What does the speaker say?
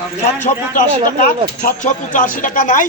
785 টাকা, 785 টাকা নাই।